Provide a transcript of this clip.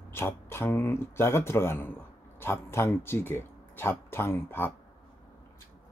잡탕자가 들어가는 거. 잡탕찌개, 잡탕밥.